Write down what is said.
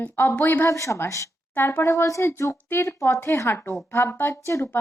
অব্যয়ীভাব সমাস। তারপরে বলছে যুক্তির পথে হাঁটো, ভাববাচ্যে।